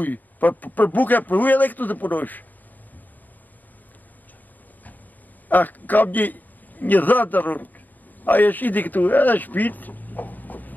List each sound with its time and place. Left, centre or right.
0.0 s speech: left
5.5 s a man's voice: left